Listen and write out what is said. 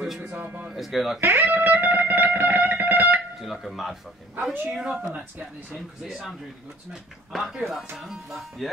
It's going like, do like a mad fucking. Have a tune up and let's get this in, because it sounds really good to me. I'm happy with that sound. That. Yeah.